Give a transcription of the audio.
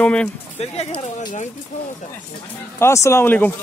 में। अस्सलाम वालेकुम।